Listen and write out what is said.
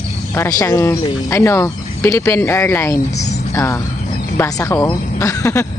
Para siyang, ano, Philippine Airlines. Ah, basa ko oh.